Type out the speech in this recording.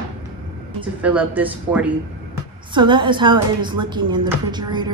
To fill up this 40. So that is how it is looking in the refrigerator.